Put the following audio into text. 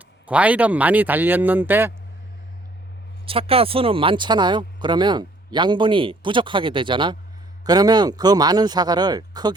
과일은 많이 달렸는데 착과수는 많잖아요. 그러면 양분이 부족하게 되잖아. 그러면 그 많은 사과를 크게